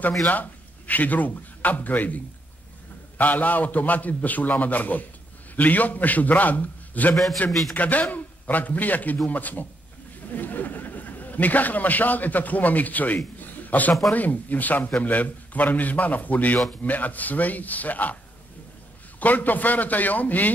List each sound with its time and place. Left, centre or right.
0.3 s a man's voice: left
13.4 s a sound: left
14.1 s a man's voice: left
19.1 s a man's voice: left